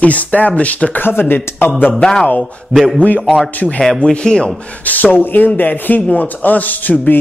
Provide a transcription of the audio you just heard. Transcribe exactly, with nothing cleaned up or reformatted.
established the covenant of the vow that we are to have with him. So in that, he wants us to be